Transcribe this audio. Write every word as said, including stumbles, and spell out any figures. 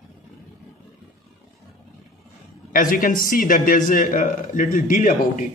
As you can see that there's a, a little delay about it.